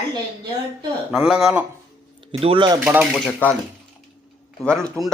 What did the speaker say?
நல்ல காலம். இது உள்ள படாமல் போச்ச கால் விரல் துண்டா.